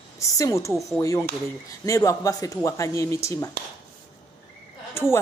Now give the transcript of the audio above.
Si mutuufu, weeyongereyo, naye lwakuba ffe tuwakanya emitima.